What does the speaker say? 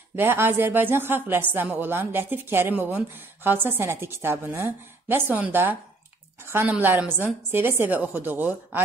Və Azərbaycan xalq rəssamı olan Lətif Kərimovun Xalça sənəti kitabını və sonda xanımlarımızın sevə-sevə oxuduğu.